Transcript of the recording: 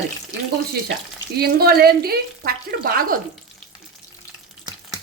ఇంగువ సీసా. ఈ ఇంగువ లేనిది పచ్చడి బాగోదు.